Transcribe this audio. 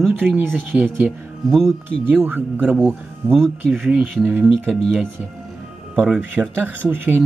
Внутреннее зачатие, в улыбке девушек в гробу, в улыбке женщины в миг объятия. Порой в чертах случайно.